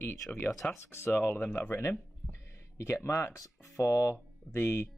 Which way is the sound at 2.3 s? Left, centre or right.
Left.